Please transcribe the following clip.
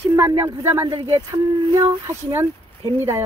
10만 명 부자 만들기에 참여하시면 됩니다.